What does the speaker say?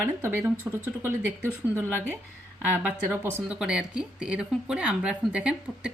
পারেন, তবে এরকম ছোটো ছোটো করলে দেখতেও সুন্দর লাগে আর বাচ্চারাও পছন্দ করে আর কি। তো এরকম করে আমরা এখন দেখেন প্রত্যেক।